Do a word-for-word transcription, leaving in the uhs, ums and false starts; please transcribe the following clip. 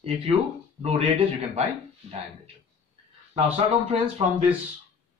If you know radius, you can find diameter. Now circumference from this